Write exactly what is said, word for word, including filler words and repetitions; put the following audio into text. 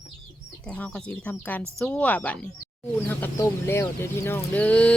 แต่เฮาก็สิไปทำการซั่วบัดนี้ปูนเฮาก็ต้มแล้วเด้อพี่น้องเด้